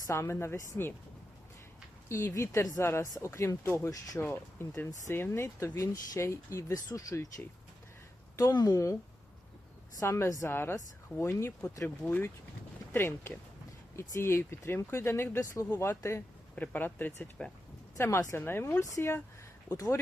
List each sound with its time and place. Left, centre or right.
0.1 s speech: left
2.0 s speech: left
8.5 s speech: left
10.0 s speech: left
10.5 s speech: left
15.4 s speech: left
16.6 s speech: left
17.4 s speech: centre
17.9 s speech: left
18.8 s speech: left